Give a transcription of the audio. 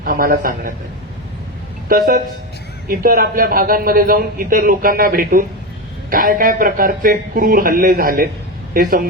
आम्हाला सांगण्यात आले. तसंच इतर आपल्या भागांमध्ये जाऊन इतर लोकांना भेटून काय काय प्रकारचे क्रूर हल्ले झालेत हे समजून.